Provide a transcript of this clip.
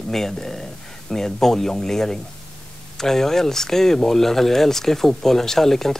Med bolljonglering? Jag älskar ju bollen, eller jag älskar ju fotbollen. Kärleken till